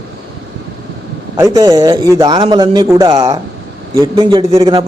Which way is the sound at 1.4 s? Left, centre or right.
Centre.